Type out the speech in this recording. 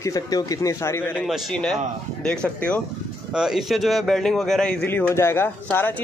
देख सकते हो कितनी सारी वेल्डिंग मशीन है, देख सकते हो। इससे जो है वेल्डिंग वगैरह इजीली हो जाएगा सारा चीज़।